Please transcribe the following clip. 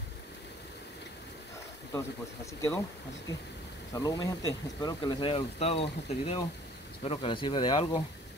Entonces pues así quedó. Así que salud, mi gente, espero que les haya gustado este video, espero que les sirva de algo.